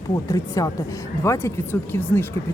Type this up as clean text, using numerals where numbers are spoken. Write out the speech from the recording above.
По 30, 20% знижки.